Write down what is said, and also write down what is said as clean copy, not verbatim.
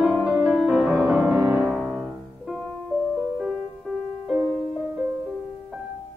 (no speech)